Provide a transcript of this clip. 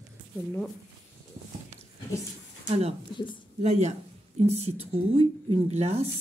Maintenant. Alors, là, il y a une citrouille, une glace.